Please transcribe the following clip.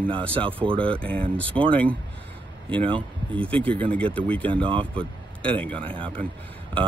South Florida, and this morning, you know, you think you're going to get the weekend off, but it ain't going to happen.